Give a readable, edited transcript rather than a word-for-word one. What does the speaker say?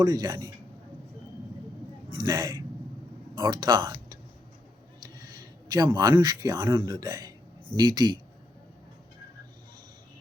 জানি। ন্যায় অর্থাৎ যা মানুষকে আনন্দ দেয়, নীতি।